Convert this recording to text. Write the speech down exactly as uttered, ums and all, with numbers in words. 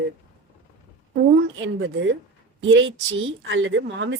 ஊன் என்பது இறைச்சி அல்லது மாமிச.